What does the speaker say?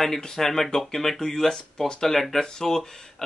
I need to send my document to US postal address. So